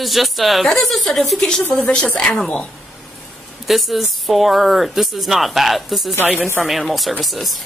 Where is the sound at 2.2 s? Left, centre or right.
Centre.